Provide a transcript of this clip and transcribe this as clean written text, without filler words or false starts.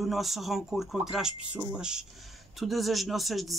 O nosso rancor contra as pessoas, todas as nossas.